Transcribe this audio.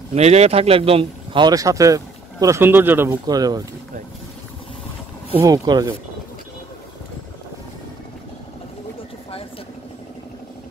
মানে এই জায়গায় থাকলে একদম হাওরের সাথে পুরো সৌন্দর্যটা ভোগ করা যাবে আর কি, উপভোগ করা যাবে।